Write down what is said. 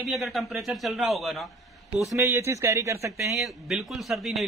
भी अगर टेम्परेचर चल रहा होगा ना तो उसमें ये चीज कैरी कर सकते हैं, बिल्कुल सर्दी नहीं।